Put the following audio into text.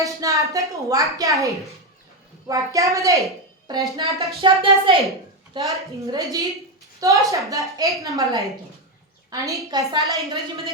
प्रश्नार्थक वाक्य आहे. वाक्यामध्ये प्रश्नार्थक शब्द असेल तर इंग्रजीत तो शब्द एक नंबरला येतो. आणि कसाला इंग्रजीमध्ये?